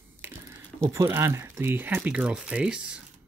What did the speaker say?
We'll put on the happy girl face.